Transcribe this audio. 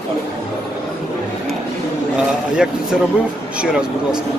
А як ти це робив? Ще раз, будь ласка.